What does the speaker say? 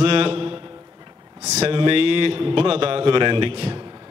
Sevmeyi burada öğrendik.